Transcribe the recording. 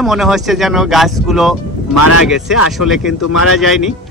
মনে হচ্ছে যেন গাছগুলো মারা গেছে, আসলে কিন্তু মারা যায়নি।